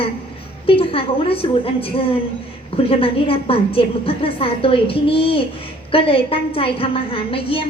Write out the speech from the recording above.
เป็นทหารขององค์ราชบุตรอัญเชิญ คุณกำลังได้รับบาดเจ็บมาพักรักษาตัวอยู่ที่นี่ ก็เลยตั้งใจทำอาหารมาเยี่ยม